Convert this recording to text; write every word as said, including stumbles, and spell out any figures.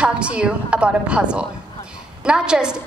Talk to you about a puzzle. Not just